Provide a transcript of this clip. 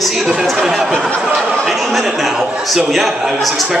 See that that's going to happen any minute now. So yeah, I was expecting.